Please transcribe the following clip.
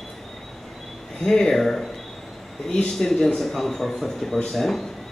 Here, the East Indians account for 50%.